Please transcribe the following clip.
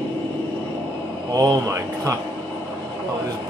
Oh my god. Oh, this.